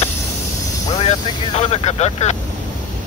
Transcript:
Willie, I think he's with the conductor.